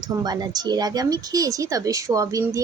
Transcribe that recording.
বানাচ্ছি। এর আগে আমি খেয়েছি, তবে সোয়াবিন দিয়ে।